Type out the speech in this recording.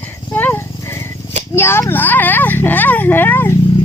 ยอมเหรอ